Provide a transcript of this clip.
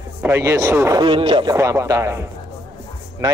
พระเยซูฟื้นจากความตาย